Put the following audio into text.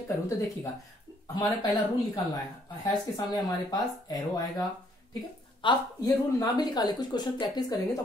करूं तो देखिएगा हमारे पहला रूल निकालना है, हैश के सामने हमारे पास एरो आएगा, ठीक है। आप ये रूल ना भी निकाले, कुछ क्वेश्चन प्रैक्टिस करेंगे तो।